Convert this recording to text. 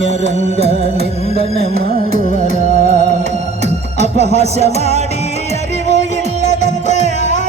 ರಂಗ ನಿಂದನೆ ಮಾಡುವರ. ಅಪಹಾಸ್ಯ ಮಾಡಿ ಅರಿವು ಇಲ್ಲದಂತೆ.